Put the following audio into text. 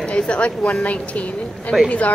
Is it like 1:19 and he's